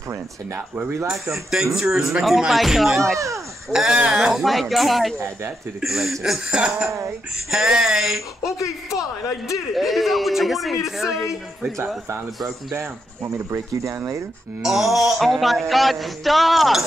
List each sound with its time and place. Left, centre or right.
0.6 s speech: right
1.3 s speech: centre
3.7 s speech: centre
6.5 s speech: centre
7.5 s speech: centre
12.7 s speech: right
14.6 s speech: centre